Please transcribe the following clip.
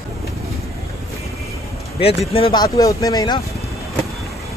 भैया जितने में बात हुआ है उतने में ही ना।